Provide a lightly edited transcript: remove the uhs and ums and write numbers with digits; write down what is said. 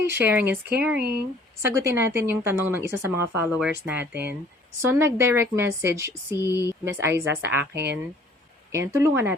Sharing is caring. Sagutin natin yung tanong ng isa sa mga followers natin. So, nag-direct message si Miss Aiza sa akin. And tulungan natin.